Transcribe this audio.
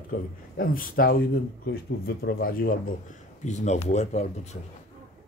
Ja bym wstał i bym kogoś tu wyprowadził albo piznął w łeb, albo coś.